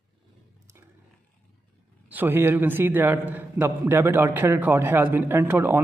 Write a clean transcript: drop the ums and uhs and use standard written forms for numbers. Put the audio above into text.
So here you can see that the debit or credit card has been entered on.